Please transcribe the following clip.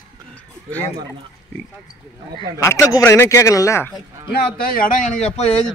அத்தை கூப்பிட்றாங்க, என்ன கேட்கணும்ல? என்ன அத்தை, இடம் எனக்கு எப்போ எழுதி?